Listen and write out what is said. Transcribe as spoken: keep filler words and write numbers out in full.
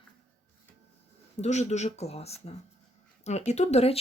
Дуже-дуже класно. І тут, до речі,